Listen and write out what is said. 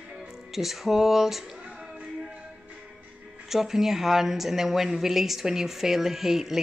Just hold, dropping your hands, and then when released, when you feel the heat.